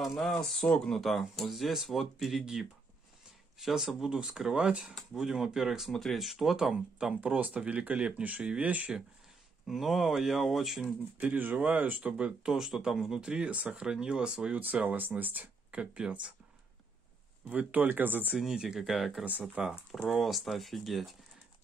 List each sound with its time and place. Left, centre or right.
0.0 s speech: centre
3.5 s speech: centre; by 8.9 s right
9.7 s speech: centre
10.8 s speech: right
12.1 s speech: centre
14.5 s speech: right
17.5 s speech: right
18.4 s speech: centre
19.6 s speech: centre
20.1 s speech: centre